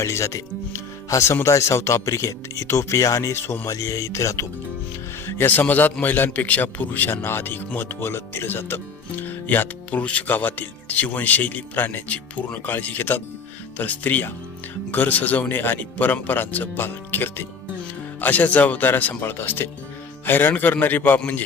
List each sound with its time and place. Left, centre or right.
0.0 s speech: left
3.7 s speech: left
5.2 s a man's voice: left
18.2 s a man's voice: left